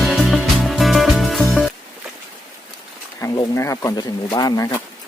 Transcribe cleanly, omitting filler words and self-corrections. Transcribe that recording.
ทางลงนะครับ ก่อนจะถึงหมู่บ้านนะครับ